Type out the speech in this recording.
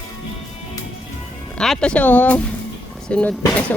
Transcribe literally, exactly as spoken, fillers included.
Ah, to siya oh. Sunod. Ay, sa.